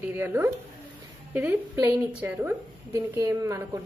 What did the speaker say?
Material ఇది plain ఇచ్చారు. దీనికి ఏం మనకు.